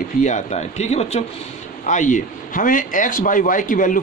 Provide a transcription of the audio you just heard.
ये आता है। ठीक है बच्चों, आइए हमें x by Y की वैल्यू।